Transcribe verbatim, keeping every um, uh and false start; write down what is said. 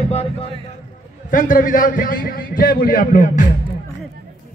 संत रविदास जी की जय बोलिए आप लोग।